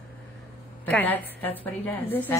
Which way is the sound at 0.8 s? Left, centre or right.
Centre.